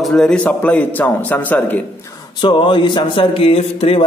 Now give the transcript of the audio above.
Auxiliary supply ఇచ్చాం సెన్సార్కి. So ఈ సెన్సార్కి 3.